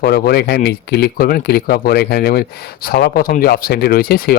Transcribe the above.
পরে পরে এখানে ক্লিক করবেন। ক্লিক করার পরে এখানে দেখবেন সবার প্রথম যে অপশানটি রয়েছে সেই